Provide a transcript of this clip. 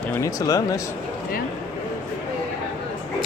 Yeah, we need to learn this. Yeah.